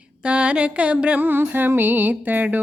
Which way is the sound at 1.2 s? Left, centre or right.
Right.